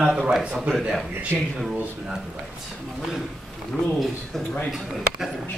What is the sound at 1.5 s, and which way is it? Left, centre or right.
Speech, centre.